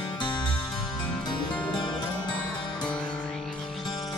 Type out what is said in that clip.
(no speech)